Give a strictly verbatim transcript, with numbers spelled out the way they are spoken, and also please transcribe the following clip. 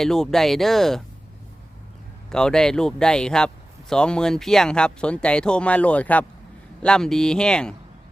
รูปได้เด้อ เกาได้รูปได้ครับสองหมื่นเพียงครับ สนใจโทรมาโหลดครับ ล่ำดีแห้ง